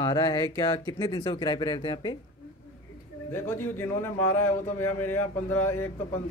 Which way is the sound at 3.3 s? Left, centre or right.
Centre.